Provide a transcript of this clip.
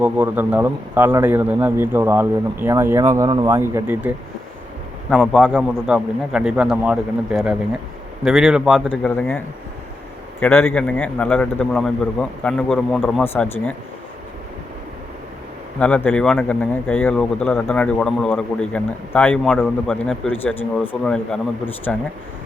போக்குவரத்து இருந்தாலும் கால்நடை இருந்ததுன்னா வீட்டில் ஒரு ஆள் வேணும். ஏன்னா ஏனோ தானோன்னு வாங்கி கட்டிட்டு நம்ம பார்க்காம விட்டுட்டோம் அப்படின்னா கண்டிப்பாக அந்த மாடு கன்று தேராதுங்க. இந்த வீடியோவில் பார்த்துட்டு இருக்கிறதுங்க கெடாரி கன்றுங்க. நல்ல ரெட்டு தமிழ் அமைப்பு இருக்கும். கண்ணுக்கு ஒரு 3.5 மாதம் ஆச்சுங்க. நல்ல தெளிவான கன்றுங்க. கைகள் ஊக்கத்தில் ரெட்டை நாடி உடம்புல வரக்கூடிய கன்று. தாய் மாடு வந்து பார்த்திங்கன்னா பிரிச்சாச்சுங்க. ஒரு சூழ்நிலை காரணமாக பிரிச்சுட்டாங்க.